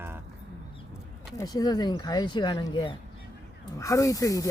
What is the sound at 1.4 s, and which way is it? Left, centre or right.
Speech, centre.